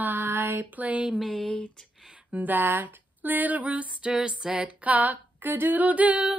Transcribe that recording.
My playmate, that little rooster said cock-a-doodle-doo.